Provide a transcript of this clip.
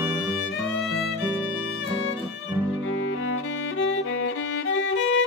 (no speech)